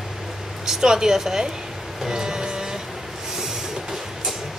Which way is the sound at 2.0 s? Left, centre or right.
Right.